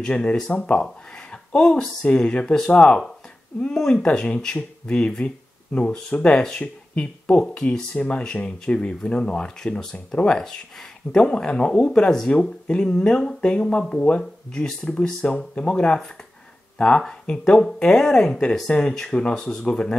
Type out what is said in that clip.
De Janeiro e São Paulo. Ou seja, pessoal, muita gente vive no Sudeste e pouquíssima gente vive no Norte e no Centro-Oeste. Então, o Brasil ele não tem uma boa distribuição demográfica, tá? Então, era interessante que os nossos governantes